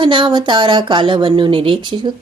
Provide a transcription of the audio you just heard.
ವಾಮನಾವತಾರ ಕಾಲವನ್ನು ನಿರೀಕ್ಷಿಸುತ್ತಾ.